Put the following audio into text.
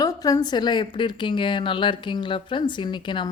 Hello friends, எல்லாம் எப்படி இருக்கீங்க? நல்லா இருக்கீங்களா ஃப்ரெண்ட்ஸ்? இன்றைக்கி நம்ம